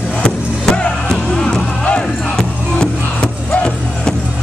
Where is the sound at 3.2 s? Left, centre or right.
Left.